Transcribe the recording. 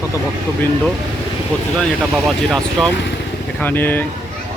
শত ভক্তবৃন্দ উপস্থিত হয়। এটা বাবাজির আশ্রম। এখানে।